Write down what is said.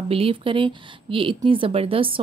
Believe करें, ये इतनी ज़बरदस्त।